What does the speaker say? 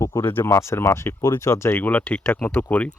পুকুরে যে মাছের মাসিক পরিচর্যা এগুলা ঠিকঠাক মতো করি।